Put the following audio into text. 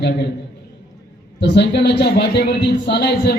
तर संकटाच्या वाटेवरती चालायचं.